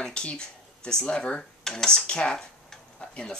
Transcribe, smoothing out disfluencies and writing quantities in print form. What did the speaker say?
Going to keep this lever and this cap in the